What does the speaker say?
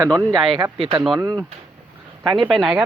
ถนนใหญ่ครับ ติดถนน ทางนี้ไปไหนครับ?